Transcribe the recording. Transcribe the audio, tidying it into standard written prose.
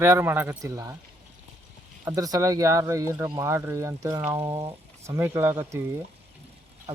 ಯಾರು ಮಾಡಾಕತ್ತಿಲ್ಲ. ಅದ್ರ ಸಲುವಾಗಿ ಯಾರು ಏನರ ಮಾಡಿರಿ ಅಂತೇಳಿ ನಾವು ಸಮಯ ಕೇಳಾಕತ್ತೀವಿ.